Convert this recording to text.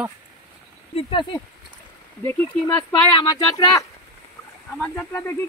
দেখতেছি, দেখি কি মাছ পায়। আমার যাত্রা দেখি।